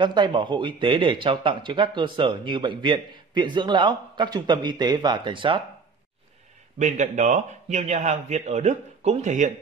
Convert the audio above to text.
Găng tay bảo hộ y tế để trao tặng cho các cơ sở như bệnh viện, viện dưỡng lão, các trung tâm y tế và cảnh sát. Bên cạnh đó, nhiều nhà hàng Việt ở Đức cũng thể hiện.